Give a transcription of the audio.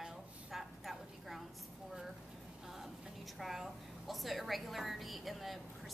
That would be grounds for a new trial. Also, irregularity in the